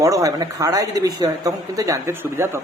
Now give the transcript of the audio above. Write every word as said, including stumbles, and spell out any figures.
বড় হয়, মানে খাড়ায় যদি বেশি হয়, তখন কিন্তু যান্ত্রিক সুবিধা।